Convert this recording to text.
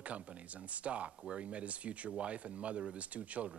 Companies and stock, where he met his future wife and mother of his two children.